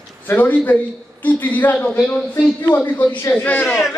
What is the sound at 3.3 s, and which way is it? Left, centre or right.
Speech, left.